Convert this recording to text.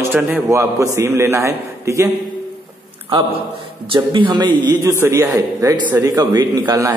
Constant है, वो आपको सेम लेना है, ठीक है। अब जब भी हमें ये जो सरिया है, राइट, सरिया का वेट निकालना।